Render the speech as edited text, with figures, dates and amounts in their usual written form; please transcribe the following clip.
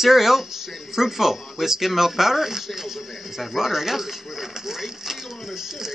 Cereal, Fruitful, with skim milk powder. Just add water, I guess.